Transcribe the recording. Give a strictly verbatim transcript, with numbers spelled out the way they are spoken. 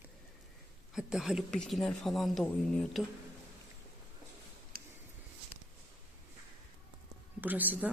Hatta Haluk Bilginer falan da oynuyordu. Burası da